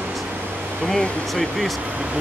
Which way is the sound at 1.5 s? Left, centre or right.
Centre.